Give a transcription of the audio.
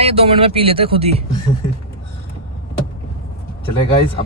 ये 2 मिनट में पी लेते खुद ही। चले गाइस।